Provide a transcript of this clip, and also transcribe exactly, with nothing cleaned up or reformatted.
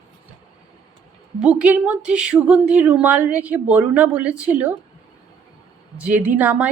বুকের মধ্যে সুগন্ধি রুমাল রেখে বরুণা বলেছিল, যেদিন আমায়।